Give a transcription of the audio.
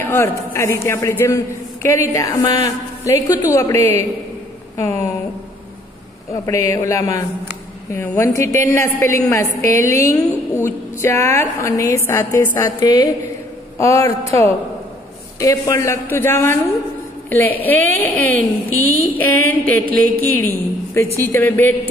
અર્થ. આ રીતે આપણે જેમ કે રીતે આમાં લખ્યું હતું આપણે ઓલામાં 1થી 10ના સ્પેલિંગમાં સ્પેલિંગ, ઉચ્ચાર અને સાથે સાથે અર્થ એ પણ લખતું જવાનું. એટલે ANT, ant એટલે કીડી. પછી તમે બેટથી.